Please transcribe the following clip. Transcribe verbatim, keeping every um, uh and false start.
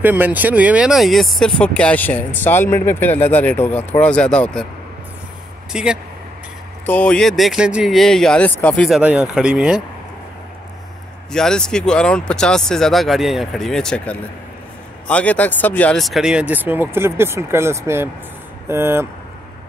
पे मेंशन हुए हुए हैं ना, ये सिर्फ कैश है, इंस्टॉलमेंट में फिर अलहदा रेट होगा, थोड़ा ज़्यादा होता है, ठीक है। तो ये देख लें जी, ये यारिस काफ़ी ज़्यादा यहाँ खड़ी हुई हैं। यारिस की कोई अराउंड पचास से ज़्यादा गाड़ियाँ यहाँ खड़ी हुई हैं, चेक कर लें। आगे तक सब यारिस खड़ी हुई हैं, जिसमें मुख्तलिफ डिफरेंट कलर्स में हैं।